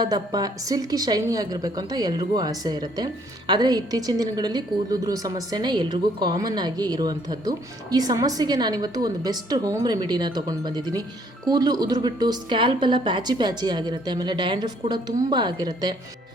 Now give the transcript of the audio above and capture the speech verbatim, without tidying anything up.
ದಪ್ಪ, silky, shiny ಆಗಿರಬೇಕು ಅಂತ ಎಲ್ರಿಗೂ ಆಸೆ ಇರುತ್ತೆ. ಆದರೆ ಇತ್ತೀಚಿನ ದಿನಗಳಲ್ಲಿ ಕೂದಲುದುರೋ ಸಮಸ್ಯೆನೇ ಎಲ್ರಿಗೂ ಕಾಮನ್ ಆಗಿ ಇರುವಂಥದ್ದು. ಈ ಸಮಸ್ಯೆಗೆ ನಾನಿವತ್ತು ಒಂದು ಬೆಸ್ಟ್ ಹೋಮ್ ರೆಮಿಡಿನ ತೊಗೊಂಡು ಬಂದಿದ್ದೀನಿ. ಕೂದಲು ಉದುರುಬಿಟ್ಟು ಸ್ಕ್ಯಾಲ್ಪ್ ಎಲ್ಲ ಪ್ಯಾಚಿ ಪ್ಯಾಚಿ ಆಗಿರುತ್ತೆ. ಆಮೇಲೆ ಡ್ಯಾಂಡ್ರಫ್ ಕೂಡ ತುಂಬ ಆಗಿರುತ್ತೆ.